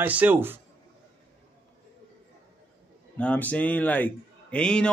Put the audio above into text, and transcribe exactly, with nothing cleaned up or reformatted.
Myself. Know what I'm saying? Like, ain't no.